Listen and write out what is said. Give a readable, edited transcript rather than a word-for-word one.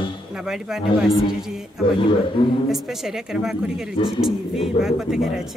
Na baria bande basiririe amagima, especially ekero bakorigereria chiTV, bagotegerera.